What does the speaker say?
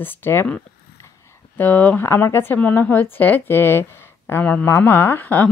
System. তো আমার কাছে মনে হয়েছে যে আমার মামা।